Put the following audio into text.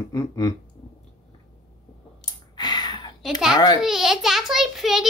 It's actually pretty.